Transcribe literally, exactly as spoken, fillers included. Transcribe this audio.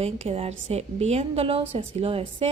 Pueden quedarse viéndolo si así lo desean.